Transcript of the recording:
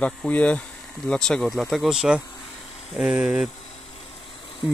Brakuje. Dlaczego? Dlatego, że